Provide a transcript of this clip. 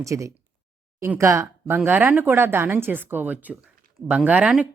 మంచిది. ఇంకా బంగారాన్ని కూడా దానం చేసుకోవచ్చు. బంగారాన్ని.